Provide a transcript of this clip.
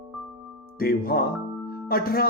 तेव्हा 18.